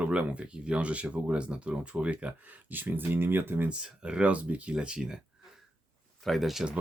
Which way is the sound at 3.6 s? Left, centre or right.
Right.